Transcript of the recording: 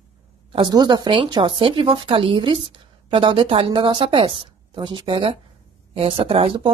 As duas da frente, ó, sempre vão ficar livres pra dar o detalhe da nossa peça. Então, a gente pega essa atrás do ponto.